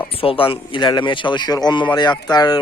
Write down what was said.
Soldan ilerlemeye çalışıyor. 10 numarayı aktar.